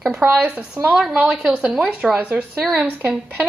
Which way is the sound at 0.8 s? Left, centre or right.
Right.